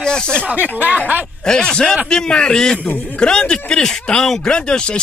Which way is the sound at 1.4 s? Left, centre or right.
Centre.